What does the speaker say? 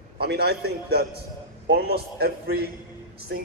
I mean, I think that almost every single